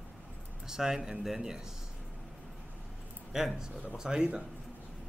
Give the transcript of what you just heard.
Assign and then yes. Ayan. So, tapos na kayo dito.